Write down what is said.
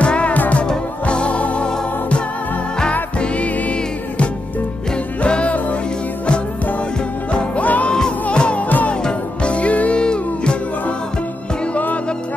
All I feel is love for you. Oh, you are the